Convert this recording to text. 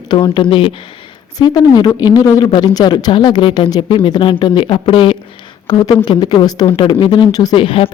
ఉంటుంది. సీతను మీరు ఇన్ని రోజులు భరించారు, చాలా గ్రేట్ అని చెప్పి మిథున అంటుంది. అప్పుడే గౌతమ్ కిందకి వస్తూ ఉంటాడు. మిథునను చూసి హ్యాపీ.